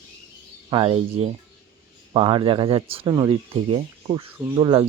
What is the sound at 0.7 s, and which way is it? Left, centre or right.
Speech, right.